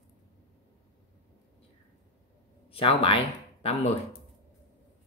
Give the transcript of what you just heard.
6 7 8 10.